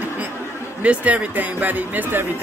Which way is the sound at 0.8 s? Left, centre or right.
Right.